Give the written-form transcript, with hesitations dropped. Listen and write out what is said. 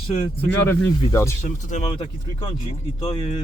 W miarę w nich widać. Jeszcze tutaj mamy taki trójkącik i to jest.